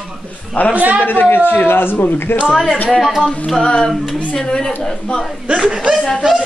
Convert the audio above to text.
Arabistan nerede geçiyor lazım olur gidersen. Hale babam sen öyle. Zaten.